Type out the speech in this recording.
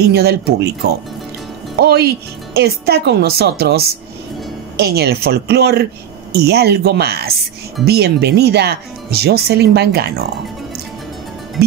Del público. Hoy está con nosotros en el folclor y algo más. Bienvenida, Jocelyn Mangano.